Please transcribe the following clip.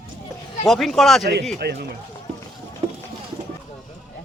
Coffin করা আছে নাকি?